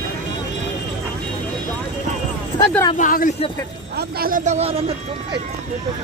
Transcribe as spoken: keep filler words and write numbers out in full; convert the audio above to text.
आप काले दवा।